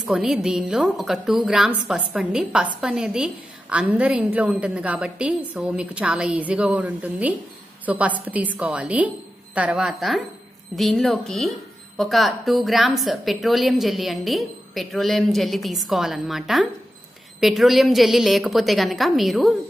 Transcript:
కొని దీనిలో ఒక 2 గ్రామ్స్ పసుపు అండి. పసుపు అనేది అందరి ఇంట్లో ఉంటుంది కాబట్టి సో మీకు చాలా ఈజీగా కూడా ఉంటుంది. సో పసుపు తీసుకోవాలి. తర్వాత దీనిలోకి ఒక 2 grams petroleum jelly అండి. పెట్రోలియం జెల్లీ తీసుకోవాలన్నమాట. పెట్రోలియం జెల్లీ లేకపోతే గనక మీరు